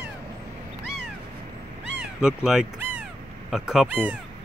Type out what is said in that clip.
Look like a couple.